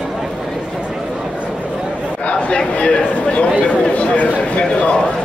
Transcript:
Raadpleeg je nog met ons verder af.